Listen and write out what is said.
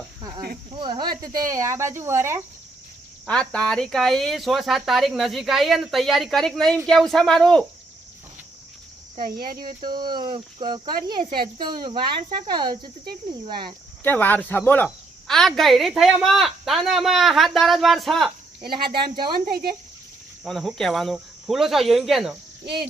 હા, હોય તો તે આ બાજુ વરે. આ તારીખ આવી, 6-7 તારીખ નજીક આવી અને તૈયારી કરી કે નહીં એમ કેવું છે મારું? તૈયારીઓ તો કરીએ છે, હજુ તો વાર છે કે હજુ તો કેટલી વાર? કે વાર છે બોલો, આ ગયડી થઈ આમાં તાના આમાં હાથ દારા જ વાર છે. એટલે હા, દામ જવાન થઈ જાય. મને શું કહેવાનું, ફૂલો છો એમ કે ને. એ.